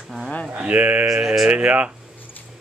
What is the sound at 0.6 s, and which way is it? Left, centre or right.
Speech, right.